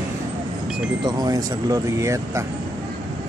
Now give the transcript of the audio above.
So dito ko ngayon sa Glorietta.